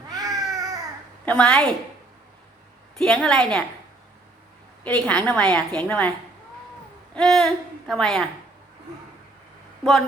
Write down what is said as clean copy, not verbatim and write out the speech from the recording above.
ทำไม เถียงอะไรเนี่ย กระดิกหางทำไมอ่ะ เถียงทำไม เออทำไมอ่ะ บ่น